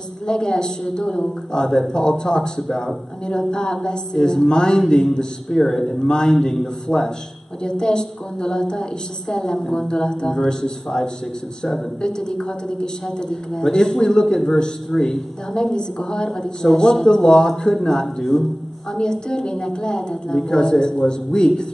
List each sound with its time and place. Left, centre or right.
0.3 s a man's voice: left
5.0 s a man's voice: centre
6.0 s a man's voice: left
6.9 s a man's voice: centre
7.6 s a man's voice: left
18.0 s a man's voice: centre
18.9 s a man's voice: left